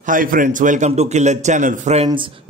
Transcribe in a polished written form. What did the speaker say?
Hi friends, welcome to Killer Channel. Friends,